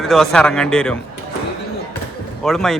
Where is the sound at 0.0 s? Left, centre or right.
Centre.